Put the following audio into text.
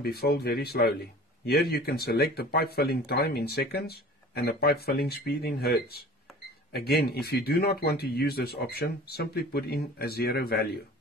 Be filled very slowly. Here you can select the pipe filling time in seconds and the pipe filling speed in hertz. Again, if you do not want to use this option, simply put in a zero value.